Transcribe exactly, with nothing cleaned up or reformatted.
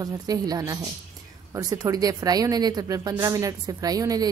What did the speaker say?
से हिलाना है और उसे थोड़ी देर फ्राई होने दे, तकरीबन पंद्रह मिनट उसे फ्राई होने दे।